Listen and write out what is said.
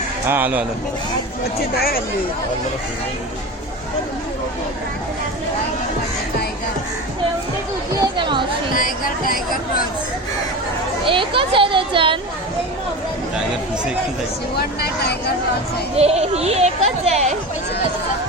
हा, आलो आलो. शेवटी तुझी आहे का मावशी? Tiger, tiger prawns. एकच आहे त्याच्यात. टायगर पीस एकच आहे. शिवण नाही, टायगर प्रॉन्स आहे. ही एकच आहे.